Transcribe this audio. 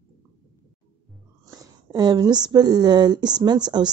بالنسبة للاسمنت او.